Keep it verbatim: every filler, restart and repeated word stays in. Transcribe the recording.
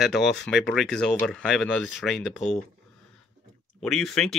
Head off. My break is over. I have another train to pull. What are you thinking?